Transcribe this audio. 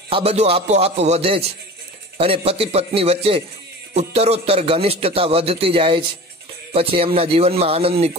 આ બધું આપોઆપ વધે છે અને પતિ પત્ની વચ્ચે ઉત્તરોત્તર ઘનિષ્ઠતા વધતી જાય છે. પછી એમના જીવનમાં આનંદની